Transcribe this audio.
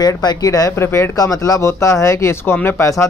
Prepaid packet है। Prepaid का मतलब होता है कि इसको हमने पैसा।